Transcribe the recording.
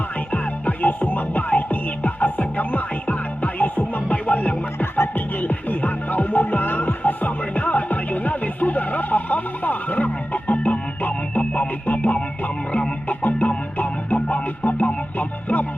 At tayo'y sumabay, itaas sa kamay at tayo'y sumabay, walang makakapigil, ihataw mo na. Summer na, tayo na, let's do the rapapampa. Ram pa pa pam pam pa pam pa pam pam ram pa pa pam pam pa pam pa pam pam ram.